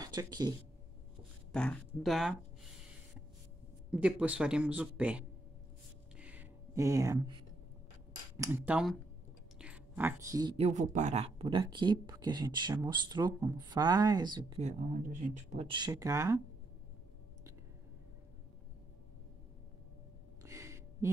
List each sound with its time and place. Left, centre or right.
0.0 s speech: centre
1.5 s speech: centre
3.9 s speech: centre
6.1 s a sound: centre
8.4 s speech: centre
10.7 s speech: right; by 16.3 s centre
20.4 s a sound: centre